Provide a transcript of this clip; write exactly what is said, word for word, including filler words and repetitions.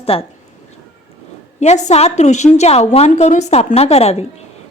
असतात. या सात ऋषींचे आव्हान करून स्थापना करावी.